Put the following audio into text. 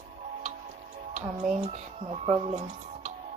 amend my problems.